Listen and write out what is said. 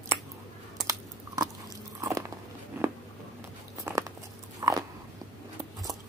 (no speech)